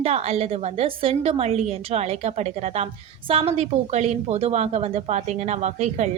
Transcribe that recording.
அல்லது வந்து செண்டு மல்லி என்று அழைக்கப்படுகிறதாம். சாமந்தி பூக்களின் பொதுவாக வந்து பார்த்தீங்கன்னா வகைகள்.